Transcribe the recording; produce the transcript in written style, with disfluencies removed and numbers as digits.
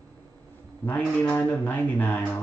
99 of 99.